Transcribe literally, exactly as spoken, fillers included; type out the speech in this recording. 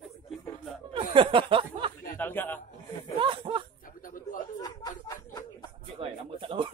Jadi talgak lah. Siapa tak bertuah tu? Cik kau lama tak tahu.